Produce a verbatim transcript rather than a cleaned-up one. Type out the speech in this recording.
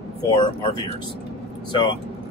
for RVers. So.